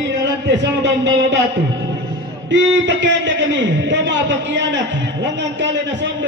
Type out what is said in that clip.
Lan te sangbamba batu. Dipakendekmi to ma'pakianak langngan kale nasondo.